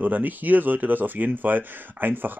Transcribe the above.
Oder nicht. Hier sollte das auf jeden Fall einfach